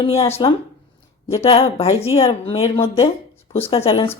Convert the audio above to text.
নিয়ে আসলাম, যেটা ভাইজি আর মেয়ের মধ্যে ফুচকা চ্যালেঞ্জ।